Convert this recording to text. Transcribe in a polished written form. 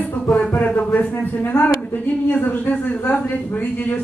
Виступили перед обласним семінаром, і тоді мені завжди заздрять в відділі.